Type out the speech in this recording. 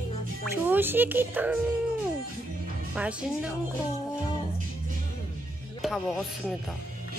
조식이다. 맛있는 거. 다 먹었습니다.